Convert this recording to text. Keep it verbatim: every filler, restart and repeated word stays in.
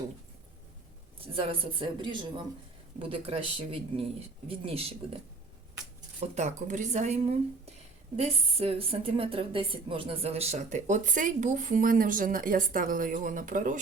Зараз оце обріжу, вам буде краще видні, видніше буде. Отак обрізаємо. Десь сантиметрів десять можна залишати. Оцей був у мене вже, на, я ставила його на пророщування.